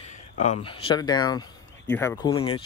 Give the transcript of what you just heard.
Shut it down. You have a cooling